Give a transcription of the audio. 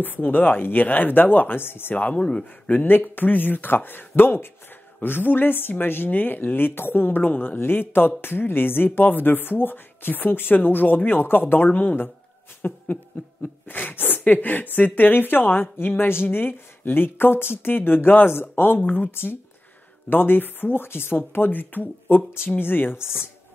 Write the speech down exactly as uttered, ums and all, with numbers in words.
Fondeur, ils rêvent d'avoir. Hein. C'est vraiment le, le nec plus ultra. Donc, je vous laisse imaginer les tromblons, hein, les tas de pus, les épaves de four qui fonctionnent aujourd'hui encore dans le monde. C'est terrifiant, hein. Imaginez les quantités de gaz engloutis dans des fours qui sont pas du tout optimisés, hein.